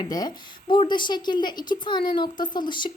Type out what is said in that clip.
Burada şekilde iki tane noktasal ışık.